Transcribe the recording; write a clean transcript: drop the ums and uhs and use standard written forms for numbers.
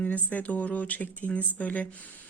Kendinize doğru çektiğiniz böyle.